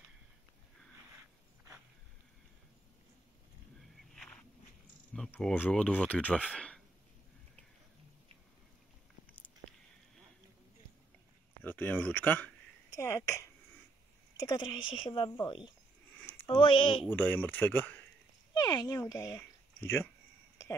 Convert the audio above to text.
No, położyło dużo tych drzew. Ratujemy żuczka? Tak. Tylko trochę się chyba boi. Ojej. Udaje martwego? Nie, nie udaje. Idzie? Tak.